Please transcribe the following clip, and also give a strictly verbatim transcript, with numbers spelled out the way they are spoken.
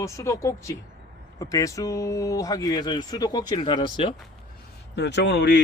수도꼭지 배수하기 위해서 수도꼭지를 달았어요. 저건 우리.